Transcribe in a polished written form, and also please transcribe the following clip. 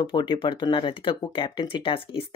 పోటీ పడుతున్న రతికకు captaincy task ఇస్తారు.